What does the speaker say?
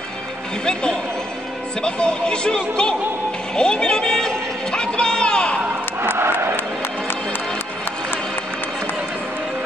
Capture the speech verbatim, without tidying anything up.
ディフェンダー背番号にじゅうご、大南拓磨。